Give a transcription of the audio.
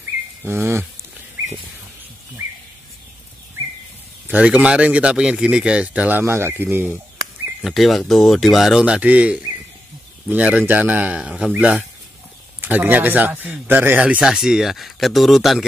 Dari kemarin kita pengen gini guys, udah lama nggak gini. Jadi waktu di warung tadi punya rencana, alhamdulillah akhirnya terrealisasi ya, keturutan.